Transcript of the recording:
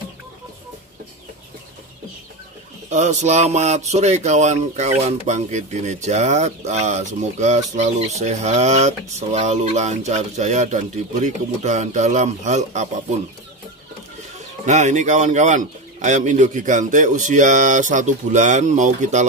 Selamat sore kawan-kawan Bangkit Dinejat. Semoga selalu sehat, selalu lancar jaya dan diberi kemudahan dalam hal apapun. Nah, ini kawan-kawan, ayam Indo Gigante usia 1 bulan mau kita